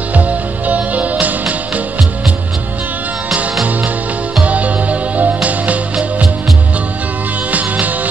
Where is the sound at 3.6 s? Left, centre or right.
Right.